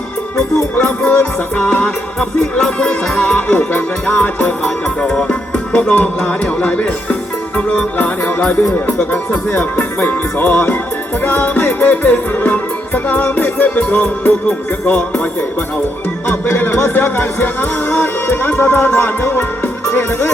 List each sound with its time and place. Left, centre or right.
0.9 s music: left
8.7 s speech: left
11.3 s music: left
14.8 s speech: left
16.3 s speech: left